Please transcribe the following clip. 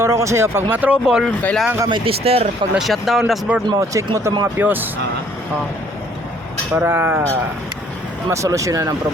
Turo ko sa iyo, pag matrouble, kailangan ka may tester. Pag na-shutdown dashboard mo, check mo itong mga fuse. Oh, para masolusyonan ang problema.